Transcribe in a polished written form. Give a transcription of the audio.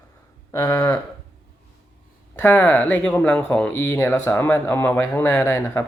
ถ้าเลขยกกำลังของ e เนี่ยเราสามารถเอามาไว้ข้างหน้าได้นะครับ